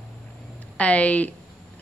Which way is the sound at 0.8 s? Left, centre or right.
Left.